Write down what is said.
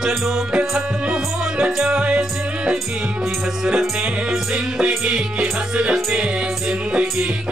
चलो के खत्म हो न जाए जिंदगी की हसरतें, जिंदगी की हसरतें, जिंदगी।